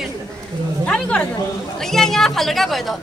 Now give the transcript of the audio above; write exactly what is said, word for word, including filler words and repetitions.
दामी गरेछ। यहाँ यहाँ फालेर कहाँ गयो त?